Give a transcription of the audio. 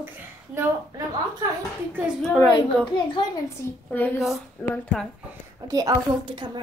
No, I'm counting because we already were playing hide and seek. Alright, go. Long time. Okay, I'll hold the camera.